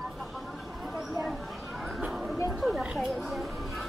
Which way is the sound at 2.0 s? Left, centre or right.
Centre.